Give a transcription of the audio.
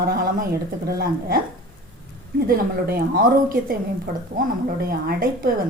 தாராளமாக எடுத்துக்கிடலாங்க. இது நம்மளுடைய ஆரோக்கியத்தை மேம்படுத்தும், நம்மளுடைய அடைப்பை.